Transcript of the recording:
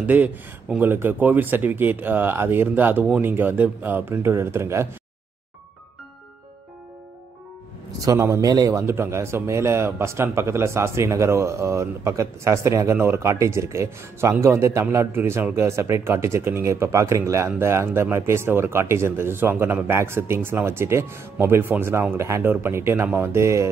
வந்து உங்களுக்கு Covid certificate அது இருந்தால் அதுவும் நீங்கள் வந்து பிரிண்ட் அவுட் எடுத்துருங்க. ஸோ நம்ம மேலே வந்துட்டோங்க. ஸோ மேலே பஸ் ஸ்டாண்ட் பக்கத்தில் சாஸ்திரி நகர் சாஸ்திரி நகர்னு ஒரு காட்டேஜ் இருக்குது. ஸோ அங்கே வந்து தமிழ்நாடு டூரிசம் செப்பரேட் காட்டேஜ் இருக்குது. நீங்கள் இப்போ பார்க்குறீங்களே அந்த அந்த மாதிரி பிளேஸில் ஒரு காட்டேஜ் இருந்தது. ஸோ அங்கே நம்ம பேக்ஸு திங்ஸ்லாம் வச்சுட்டு மொபைல் ஃபோன்ஸ்லாம் அவங்களுக்கு ஹேண்ட் ஓவர் பண்ணிவிட்டு நம்ம வந்து